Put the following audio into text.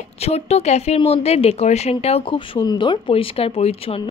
ছোট্ট ক্যাফের মধ্যে ডেকোরেশনটাও খুব সুন্দর, পরিষ্কার পরিচ্ছন্ন।